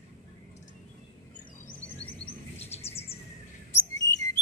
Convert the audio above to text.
(no speech)